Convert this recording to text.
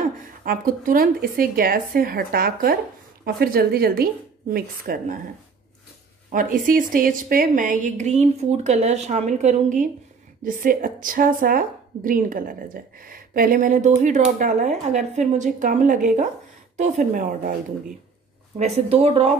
आपको तुरंत इसे गैस से हटाकर और फिर जल्दी जल्दी मिक्स करना है। और इसी स्टेज पे मैं ये green food colour शामिल करूंगी, जिससे अच्छा सा ग्रीन कलर आ जाए। पहले मैंने 2 ही ड्रॉप डाला है, अगर फिर मुझे कम लगेगा तो फिर मैं और डाल दूंगी। वैसे 2 ड्रॉप।